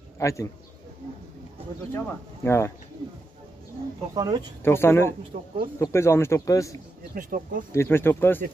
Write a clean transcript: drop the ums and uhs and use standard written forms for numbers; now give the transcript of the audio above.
Ayting. O'zbekchami? Ha. 93 93 69 969 79 79.